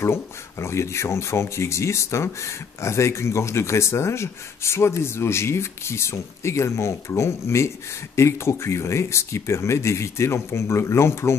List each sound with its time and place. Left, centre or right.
0.0 s speech: left